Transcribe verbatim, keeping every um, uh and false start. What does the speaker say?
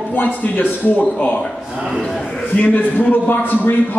Points to your scorecard. See, in this brutal boxing ring.